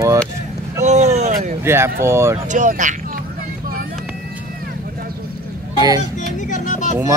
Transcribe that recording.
और जयपुर।